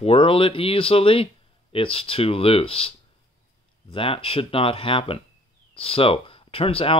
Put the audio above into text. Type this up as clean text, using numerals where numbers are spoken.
Twirl it easily, it's too loose. That should not happen. So, it turns out